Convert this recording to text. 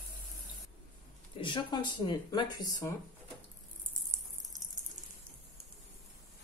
Je continue ma cuisson.